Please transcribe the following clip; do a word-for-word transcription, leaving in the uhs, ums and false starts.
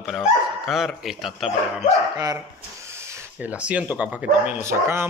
La vamos a sacar, esta tapa la vamos a sacar, el asiento capaz que también lo sacamos.